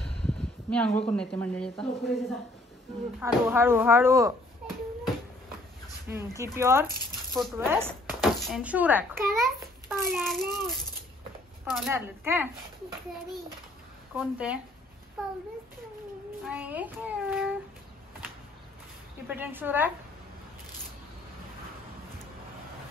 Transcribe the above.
मी आंघोळ करून येते मंडळी आता. हळू हळू हळू. Keep your footwears in shoe rack. पाहुणे आलेत काय? कोणते? Keep it in shoe rack.